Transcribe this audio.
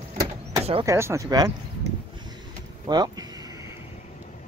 So, okay, that's not too bad. Well,